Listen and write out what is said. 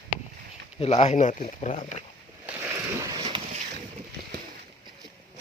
Hilahin natin ito rubber.